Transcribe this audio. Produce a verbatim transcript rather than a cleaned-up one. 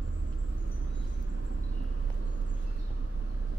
(no speech)